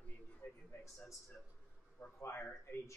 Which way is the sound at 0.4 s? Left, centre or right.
Left.